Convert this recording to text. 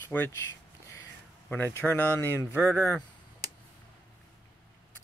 Switch. When I turn on the inverter,